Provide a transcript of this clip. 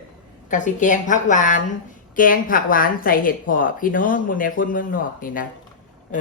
กะสิแกงผักหวาน แกงผักหวานใส่เห็ดเผาะ พี่น้อง หมู่แน่คนเมืองนอกนี่นะ